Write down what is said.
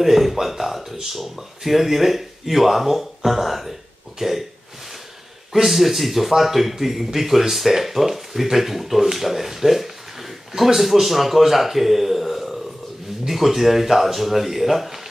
E quant'altro, insomma, fino a dire io amo amare, ok? Questo esercizio fatto in piccoli step, ripetuto logicamente, come se fosse una cosa che di quotidianità giornaliera.